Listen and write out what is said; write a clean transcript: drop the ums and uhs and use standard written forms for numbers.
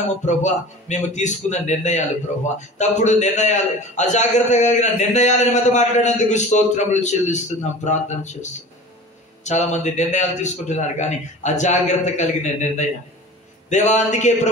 ప్రభువా, మేము తీసుకున్న నిర్ణయాలు ప్రభువా, తప్పుడు నిర్ణయాలు, అజాగ్రత్త కలిగిన నిర్ణయాలను మాతో మాట్లాడేందుకు స్తోత్రములు చెల్లిస్తున్నాం, ప్రార్థన చేస్తున్నాం. చాలా మంది నిర్ణయాలు తీసుకుంటున్నారు కానీ అజాగ్రత్త కలిగిన నిర్ణయాలు దేవా, అందుకే.